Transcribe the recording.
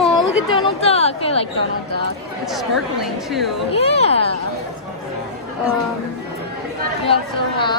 Oh, look at Donald Duck. I like Donald Duck. It's sparkling too. Yeah. We also